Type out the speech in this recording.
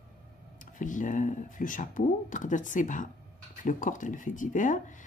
في le chapeau، تقدر تصيبها في le corps تاع le fait divers.